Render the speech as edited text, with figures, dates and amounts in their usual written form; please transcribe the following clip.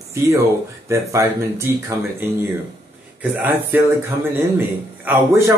Feel that vitamin D coming in you. Because I feel it coming in me. I wish I